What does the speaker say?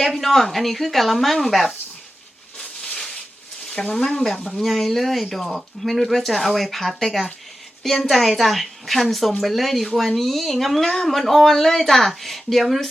พี่น้อง อันนี้คือกะละมังแบบ บักใหญ่เลยดอกแม่นุชว่าจะเอาไว้ผัดแต่กะเปลี่ยนใจจ้ะคั้นส้มไปเลยดีกว่านี้งามๆอ่อนๆเลยจ้ะเดี๋ยวแม่นุช